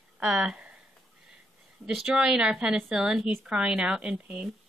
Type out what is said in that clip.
Destroying our penicillin. He's crying out in pain.